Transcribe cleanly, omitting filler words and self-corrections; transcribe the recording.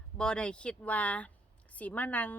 บ่ได้คิดว่าสิมานั่ง